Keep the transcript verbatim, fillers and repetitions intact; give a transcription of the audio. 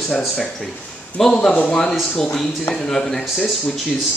Satisfactory. Model number one is called the Internet and Open Access, which is